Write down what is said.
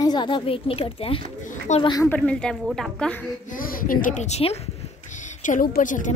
ज़्यादा वेट नहीं करते हैं। और वहाँ पर मिलता है वोट आपका इनके पीछे। चलो ऊपर चलते हैं।